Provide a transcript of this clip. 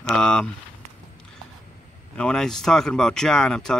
Now when I was talking about John, I'm talking